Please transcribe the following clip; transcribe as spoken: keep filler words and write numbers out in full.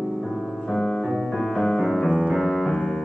(no speech)